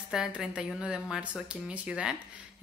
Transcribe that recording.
Hasta el 31 de marzo aquí en mi ciudad.